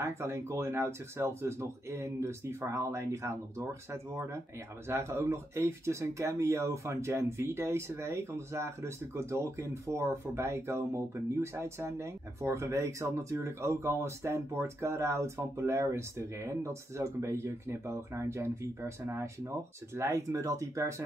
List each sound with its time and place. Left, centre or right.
0.0 s speech: right